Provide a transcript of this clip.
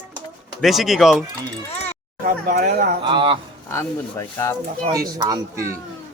দেশি কি কও? আনবেন ভাই কাপ। কি শান্তি।